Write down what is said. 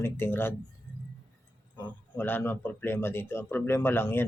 Connecting rod. Oh, wala namang problema dito. Ang problema lang yan.